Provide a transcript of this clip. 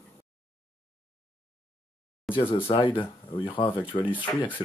On the other side, we have actually three